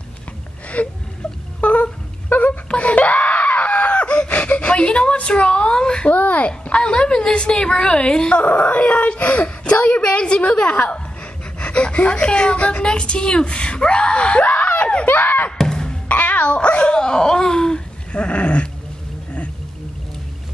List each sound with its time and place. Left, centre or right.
0.8 s speech: left
1.6 s wail: left
2.7 s screaming: left
4.3 s whimper: left
6.0 s a sound: left
8.4 s speech: left
14.4 s screaming: left
15.0 s a sound: left
15.5 s music: centre
16.1 s dog: left